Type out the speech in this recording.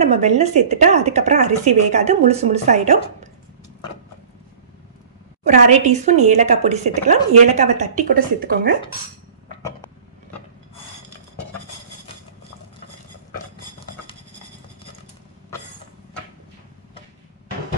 நம்ம வெல்லம் சேர்த்துட்டா அதுக்கப்புறம் அரிசி வேகாது, முழுசு முழுசாயிடும். ஒரு அரை டீஸ்பூன் ஏலக்காய் பொடி சேர்த்துக்கலாம். ஏலக்காவை தட்டி கூட சேர்த்துக்கோங்க.